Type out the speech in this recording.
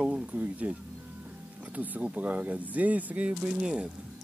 Лунку вертеть. А тут с рупора говорят, здесь рыбы нет.